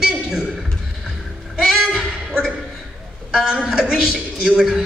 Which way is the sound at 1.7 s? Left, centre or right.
Centre.